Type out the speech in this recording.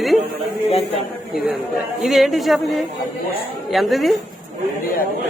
ఇది అంతే. ఇది ఏంటి చేప? ఇది ఎంత? ఇది?